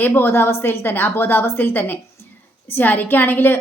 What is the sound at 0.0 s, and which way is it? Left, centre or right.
Speech, left.